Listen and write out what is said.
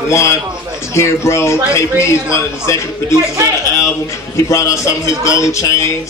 One here, bro. KP is one of the executive producers of the album. He brought out some of his gold chains.